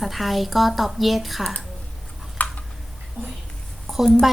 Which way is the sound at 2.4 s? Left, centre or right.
Left.